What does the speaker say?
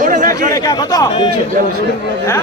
100 টাকা কত? হ্যাঁ?